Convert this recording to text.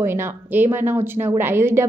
ఏమైనా వచ్చినా కూడా.